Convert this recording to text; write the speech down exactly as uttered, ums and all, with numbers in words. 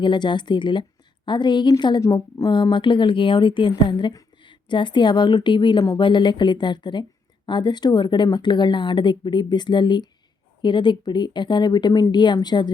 ಜಾಸ್ತಿ ಇರಲಿಲ್ಲ. ಆದರೆ ಈಗಿನ ಕಾಲದ ಮೊ ಮಕ್ಳುಗಳಿಗೆ ಯಾವ ರೀತಿ ಅಂತ ಅಂದರೆ ಜಾಸ್ತಿ ಯಾವಾಗಲೂ ಟಿ ವಿ ಇಲ್ಲ ಮೊಬೈಲಲ್ಲೇ ಕಳೀತಾ ಇರ್ತಾರೆ. ಆದಷ್ಟು ಹೊರಗಡೆ ಮಕ್ಳುಗಳನ್ನ ಆಡೋದಕ್ಕೆ ಬಿಡಿ, ಬಿಸಿಲಲ್ಲಿ ಇರೋದಕ್ಕೆ ಬಿಡಿ. ಯಾಕಂದರೆ ವಿಟಮಿನ್ ಡಿ ಅಂಶ.